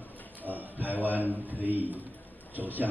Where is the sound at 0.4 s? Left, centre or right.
Right.